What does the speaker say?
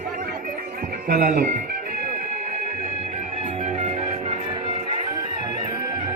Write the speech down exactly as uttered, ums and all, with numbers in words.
चला लवकर.